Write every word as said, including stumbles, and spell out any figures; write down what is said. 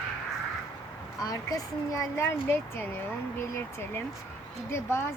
Arka sinyaller led yanıyor, onu belirtelim. Bir de bazı